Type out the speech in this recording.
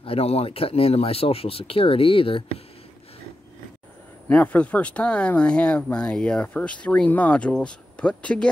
I don't want it cutting into my Social Security either. Now, for the first time, I have my first three modules put together.